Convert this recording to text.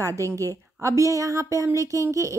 देंगे। अब ये यहाँ पे हम लिखेंगे।